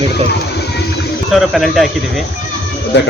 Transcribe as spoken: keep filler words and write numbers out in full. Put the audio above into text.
ನೀಡ್ತಾ ಇದ್ದೀವಿ. ಸಾವಿರ ಪೆನಲ್ಟಿ ಹಾಕಿದ್ದೀವಿ.